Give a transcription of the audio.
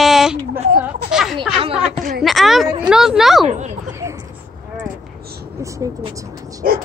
No, no. All right. It's shaking it too much.